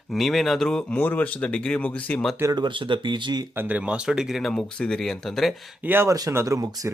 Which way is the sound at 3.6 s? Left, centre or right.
Right.